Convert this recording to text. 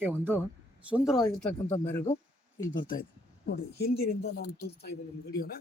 ಒಂದು ಸುಂದರವಾಗಿರ್ತಕ್ಕಂಥ ಮೆರುಗು ಇಲ್ಲಿ ಬರ್ತಾ ಇದೆ ನೋಡಿ. ಹಿಂದಿನಿಂದ ನಾನು ತೋರಿಸ್ತಾ ಇದ್ದೀನಿ ನಿಮ್ಮ ವಿಡಿಯೋನ.